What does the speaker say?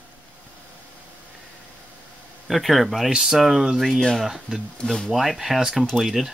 Okay, everybody, so the wipe has completed.